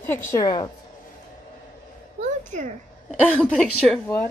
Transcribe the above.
Picture of? Water. A picture of water.